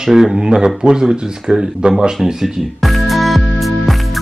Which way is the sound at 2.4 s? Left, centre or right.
Centre.